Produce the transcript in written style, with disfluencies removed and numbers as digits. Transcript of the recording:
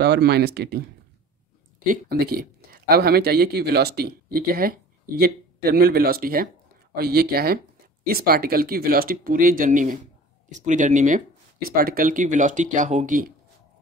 Power minus kt। ठीक, अब देखिए, अब हमें चाहिए कि वेलोसिटी, ये क्या है, ये टर्मिनल वेलोसिटी है, और ये क्या है, इस पार्टिकल की वेलोसिटी पूरे जर्नी में, इस पूरी जर्नी में इस पार्टिकल की वेलोसिटी क्या होगी।